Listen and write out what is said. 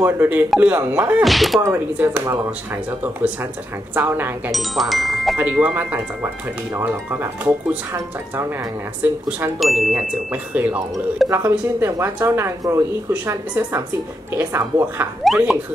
คนดูดิเหลืองมากทุกคนวันนี้เจจะมาลองใช้เจ้าตัว cushion จากทางเจ้านางกันดีกว่า พอดีว่ามาต่างจังหวัดพอดีเนาะเราก็แบบพก cushion จากเจ้านางนะซึ่ง cushion ตัวนี้เนี่ยเจไม่เคยลองเลย เราเขามีชื่อเต็มว่าเจ้านาง Glowy Cushion SPF 30 PA 3บวกค่ะเท่าที่เห็นคือ